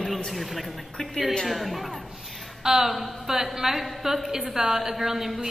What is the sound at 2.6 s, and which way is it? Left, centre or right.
A woman's voice, centre.